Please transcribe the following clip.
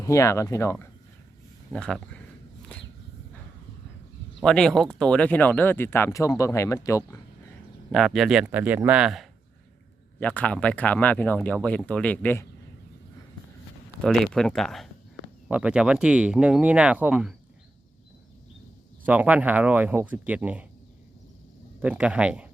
เฮียกันพี่น้อง นะครับ วันนี้หกตัวเด้อพี่น้องเด้อติดตามชมเบิ่งให้มันจบ นะครับอย่าเลียนไปเลียนมา อย่าขามไปขามมาพี่น้องเดี๋ยวบ่เห็นตัวเลขเด้ ตัวเลขเพิ่นกะ ว่าประจำวันที่1มีนาคม 2567นี่ เพิ่นกะให้